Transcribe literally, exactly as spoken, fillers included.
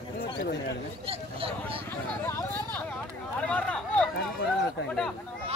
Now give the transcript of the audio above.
നിങ്ങൾ ഉച്ചക്ക് വന്നിരുന്നു. കാരണം കുറേ നടക്കാനില്ലായിരുന്നു.